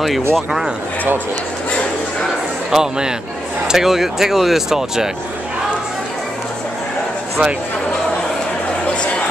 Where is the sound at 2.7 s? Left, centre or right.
Centre.